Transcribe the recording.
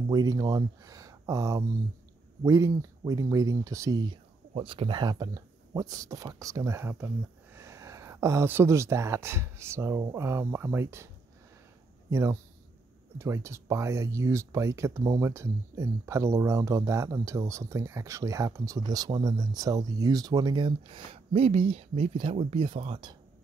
Waiting on, waiting, waiting, waiting to see what's going to happen. What's the fuck's going to happen? So there's that. So I might, you know, do I just buy a used bike at the moment and pedal around on that until something actually happens with this one and then sell the used one again? Maybe that would be a thought.